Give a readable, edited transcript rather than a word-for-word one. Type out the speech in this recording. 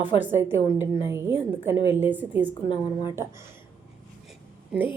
Offers అయితే ఉండిన్నాయి, అందుకని వెళ్ళేసి తీసుకున్నాం అనమాట.